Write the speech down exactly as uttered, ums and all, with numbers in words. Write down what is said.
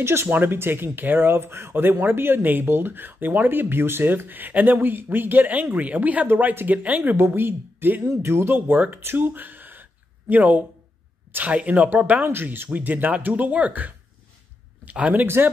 Just want to be taken care of, or they want to be enabled, they want to be abusive, and then we, we get angry, and we have the right to get angry, but we didn't do the work to, you know, tighten up our boundaries. We did not do the work. I'm an example.